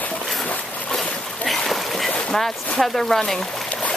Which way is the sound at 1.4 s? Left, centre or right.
Centre.